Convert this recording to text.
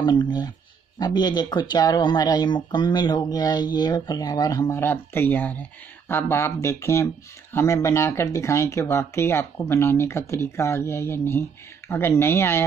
बन गया। अब ये देखो चारों हमारा ये मुकम्मल हो गया है, ये फ्लावर हमारा अब तैयार है। अब आप देखें, हमें बनाकर दिखाएं कि वाकई आपको बनाने का तरीका आ गया या नहीं। अगर नहीं आया।